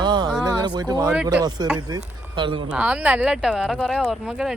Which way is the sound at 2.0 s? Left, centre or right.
Centre.